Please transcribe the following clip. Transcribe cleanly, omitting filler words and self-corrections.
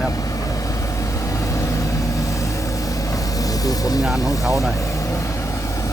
ครับ เดี๋ยวดูผลงานของเขาหน่อย